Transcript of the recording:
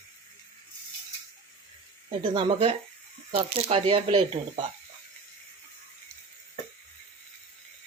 എന്നിട്ട് നമുക്ക് കുറച്ച് കരിവേപ്പില ഇട്ട് കൊടുക്കാം.